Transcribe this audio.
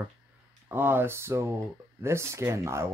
So this skin I